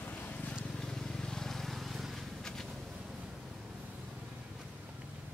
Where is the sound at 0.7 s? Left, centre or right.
Centre.